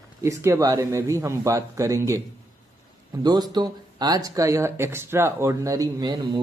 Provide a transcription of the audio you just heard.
इसके बारे में भी हम बात करेंगे। दोस्तों, आज का यह extra ordinary man.